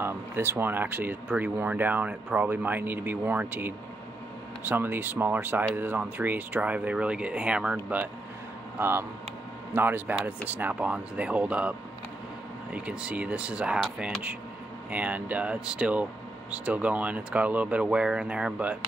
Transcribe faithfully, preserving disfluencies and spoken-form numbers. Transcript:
Um, this one actually is pretty worn down. It probably might need to be warrantied. Some of these smaller sizes on three eighths drive, they really get hammered, but um, not as bad as the Snap-ons. They hold up. You can see this is a half inch, and uh, it's still still going. It's got a little bit of wear in there, but